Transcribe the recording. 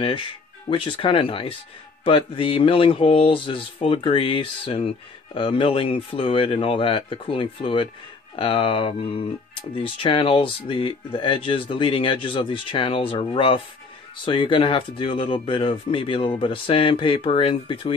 Finish, which is kind of nice, but the milling holes is full of grease and milling fluid and all that, the cooling fluid. These channels, the edges, the leading edges of these channels are rough, so you're going to have to do a little bit of, maybe a little bit of sandpaper in between.